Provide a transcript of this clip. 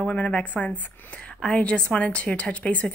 Women of Excellence. I just wanted to touch base with